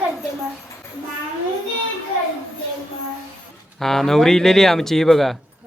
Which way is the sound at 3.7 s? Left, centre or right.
Centre.